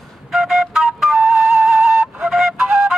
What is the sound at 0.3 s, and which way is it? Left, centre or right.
Flute, centre.